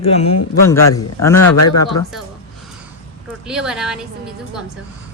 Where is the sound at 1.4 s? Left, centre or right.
Left.